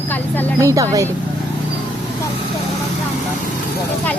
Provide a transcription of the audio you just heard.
కలిసి వెళ్ళడం. మీట్ అవ్వేది. కలిసి తిరగడం కానీ.